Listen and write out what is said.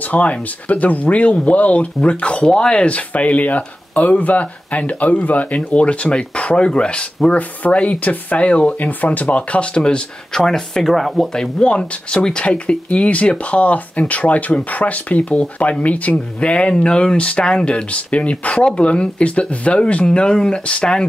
Times. But the real world requires failure over and over in order to make progress. We're afraid to fail in front of our customers trying to figure out what they want, so we take the easier path and try to impress people by meeting their known standards. The only problem is that those known standards